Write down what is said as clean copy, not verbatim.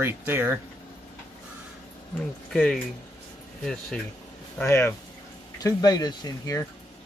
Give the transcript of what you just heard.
Right there. Okay, let's see. I have two bettas in here.